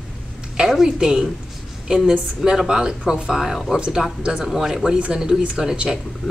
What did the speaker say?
Everything in this metabolic profile, or if the doctor doesn't want it, what he's going to do, he's going to check.